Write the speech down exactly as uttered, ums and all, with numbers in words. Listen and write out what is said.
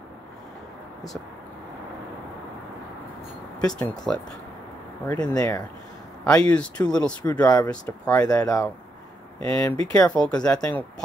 There's a piston clip right in there. I use two little screwdrivers to pry that out. And be careful, 'cause that thing will pop.